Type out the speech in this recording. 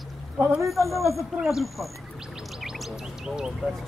Па да види дали нема се трга друг пат.